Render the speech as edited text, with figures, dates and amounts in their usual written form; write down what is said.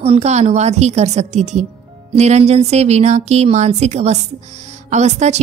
उनका अनुवाद ही कर सकती थी। निरंजन से वीणा की मानसिक अवस्था।